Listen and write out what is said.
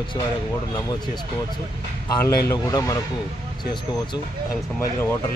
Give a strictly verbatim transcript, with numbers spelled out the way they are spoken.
వచ్చి వారి యొక్క ఓటు నమోదు చేసుకోవచ్చు. ఆన్లైన్లో కూడా మనకు చేసుకోవచ్చు. దానికి సంబంధించిన ఓటర్.